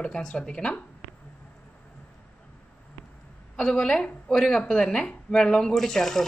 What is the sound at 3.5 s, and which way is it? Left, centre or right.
A woman's voice, centre.